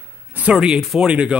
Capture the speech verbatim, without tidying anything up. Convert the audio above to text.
thirty-eight forty to go.